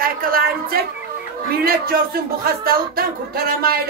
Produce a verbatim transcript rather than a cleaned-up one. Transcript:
Arkalarını çek. Millet görsün bu hastalıktan kurtaramayla.